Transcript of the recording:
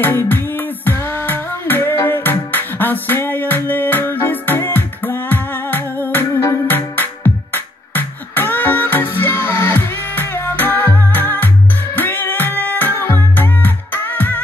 Maybe someday I'll share your little distant cloud. Oh, Michelle Dearmon, pretty little one that I.